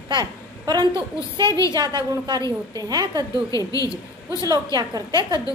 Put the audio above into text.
है, परंतु उससे भी ज़्यादा गुणकारी होते हैं कद्दू के बीज। कुछ लोग क्या करते हैं, कद्दू।